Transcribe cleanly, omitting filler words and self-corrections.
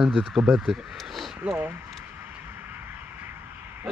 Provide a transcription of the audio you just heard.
Tylko bety. No.